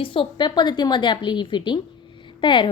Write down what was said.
सोप्या पद्धतीमध्ये आपली ही फिटिंग तयार.